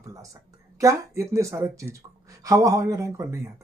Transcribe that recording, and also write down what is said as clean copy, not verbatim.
ला सकते हैं। क्या इतने सारे चीज को हवा हवा में रैंक 1 नहीं आता।